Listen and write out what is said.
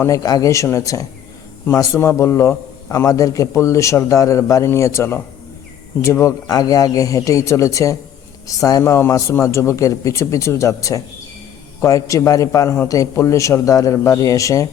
অনেক আগেই শুনেছে। মাসুমা বলল, আমাদেরকে পল্লী সর্দারের বাড়ি নিয়ে চলো। যুবক আগে আগে হেঁটেই চলেছে। সায়মা ও মাসুমা যুবকের পিছু পিছু যাচ্ছে। কয়েকটি বাড়ি পার হতেই পল্লী সর্দারের বাড়ি এসে।